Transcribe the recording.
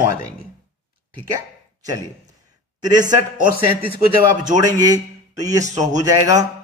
आ जाएंगे। ठीक है, चलिए 63 और 37 को जब आप जोड़ेंगे तो ये 100 हो जाएगा।